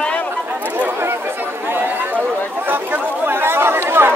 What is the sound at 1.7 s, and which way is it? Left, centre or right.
Chatter, right.